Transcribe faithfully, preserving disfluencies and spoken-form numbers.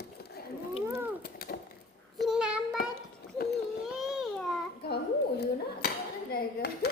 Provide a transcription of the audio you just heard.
กินน้ำบ้านพี่ ก็หูอยู่เนาะใดก็